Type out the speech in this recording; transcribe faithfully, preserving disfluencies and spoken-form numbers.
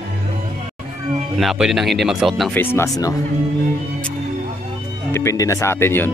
Na pwede nang hindi magsuot ng face mask, no? Depende na sa atin yun.